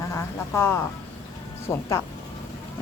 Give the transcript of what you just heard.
นะคะ แล้วก็ สวมกลับ